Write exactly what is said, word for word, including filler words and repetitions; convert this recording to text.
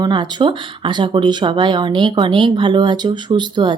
আছো? আশা করি সবাই অনেক অনেক ভালো আছো, সুস্থ আছো।